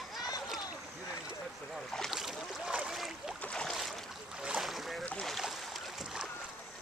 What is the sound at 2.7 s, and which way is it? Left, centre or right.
Boat, centre.